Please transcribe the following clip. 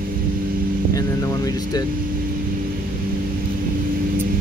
And then the one we just did.